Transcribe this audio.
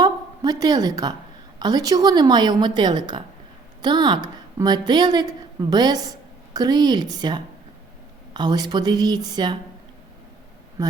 Метелика. Але чого немає у метелика? Так, метелик без крильця. А ось подивіться.